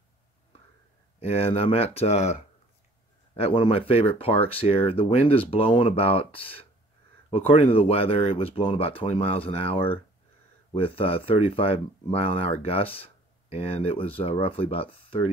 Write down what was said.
And I'm at one of my favorite parks here. The wind is blowing about, well, according to the weather, it was blowing about 20 miles an hour with 35 mile an hour gusts, and it was roughly about